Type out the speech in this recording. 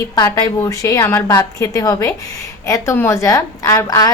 পাটায় বসেই আমার ভাত খেতে হবে, এত মজা। আর।